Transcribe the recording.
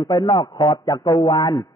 ไปนอกขอบจักรวาล